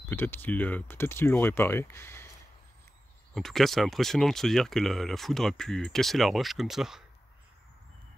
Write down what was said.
Peut-être qu'ils l'ont réparé. En tout cas, c'est impressionnant de se dire que la foudre a pu casser la roche comme ça.